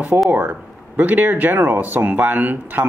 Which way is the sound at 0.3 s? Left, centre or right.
Right.